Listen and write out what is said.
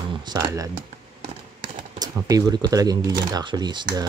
salad. Ang favorite ko talaga ingredient actually is the